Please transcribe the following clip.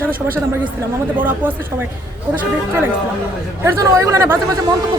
সবার সাথে আমরা গেছিলাম, আমাদের বড় আপু আছে, সবাই ওদের সাথে চলে গেছিলাম। এর জন্য ওইগুলো না বাজে বাজে মন্তব্য।